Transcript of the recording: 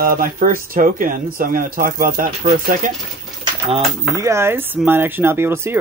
My first token, so I'm going to talk about that for a second. You guys might actually not be able to see it.